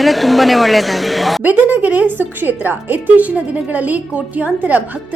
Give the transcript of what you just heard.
ತುಂಬಾನೇ ಒಳ್ಳೆಯದಾಗಿದೆ. ಬಿದನಗೆರೆ ಸುಕ್ಷೇತ್ರ ಇತ್ತೀಚಿನ ದಿನಗಳಲ್ಲಿ ಕೋಟ್ಯಾಂತರ ಭಕ್ತರ.